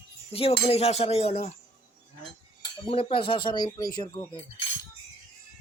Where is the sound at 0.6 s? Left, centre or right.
Left.